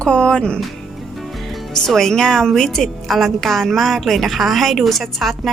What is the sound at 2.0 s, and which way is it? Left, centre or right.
Speech, centre.